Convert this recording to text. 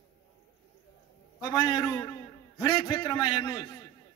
तपाईहरू हरेक क्षेत्रमा हेर्नुहोस्।